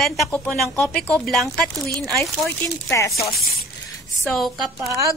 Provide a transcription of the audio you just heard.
Benta ko po ng Kopiko Blanca Twin ay 14 pesos. So, kapag